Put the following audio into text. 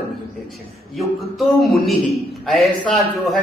निरपेक्ष। युक्तो मुनि, ऐसा जो है।